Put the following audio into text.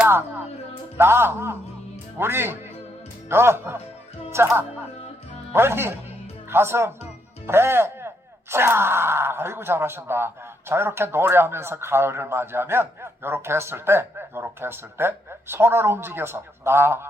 나, 우리, 너, 자, 머리, 가슴, 배, 자. 아이고, 잘하신다. 자, 이렇게 노래하면서 가을을 맞이하면 이렇게 했을 때 손을 움직여서 나,